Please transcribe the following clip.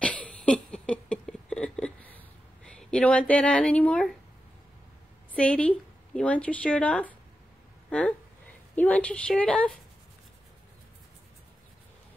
You don't want that on anymore? Sadie, you want your shirt off? Huh? You want your shirt off?